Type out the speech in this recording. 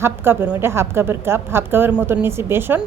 Half কাপের, এটা half কাপের কাপ, হাফ কাপের মতন নিয়েছি বেসন।